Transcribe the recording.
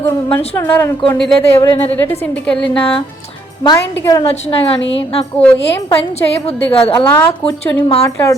మనుషులు ఉన్నారనుకోండి, లేదా ఎవరైనా రిలేటివ్స్ ఇంటికి వెళ్ళినా, మా ఇంటికి ఎవరైనా వచ్చినా కానీ నాకు ఏం పని చేయబుద్ధి కాదు. అలా కూర్చొని మాట్లాడుతూ.